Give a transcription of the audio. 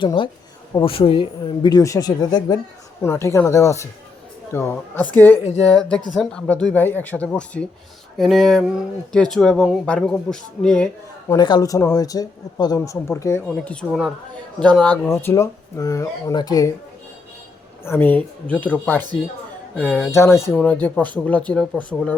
হয় অবশ্যই ভিডিও শেষে দেখবেন, ওনার ঠিকানা দেওয়া আছে। তো আজকে এই যে দেখতেছেন আমরা দুই ভাই একসাথে বসছি, এনে কেঁচু এবং ভার্মিকম্পোস্ট নিয়ে অনেক আলোচনা হয়েছে, উৎপাদন সম্পর্কে অনেক কিছু ওনার জানার আগ্রহ ছিল। ওনাকে আমি যতটুকু পারছি জানাইছি, ওনার যে প্রশ্নগুলো ছিল প্রশ্নগুলোর।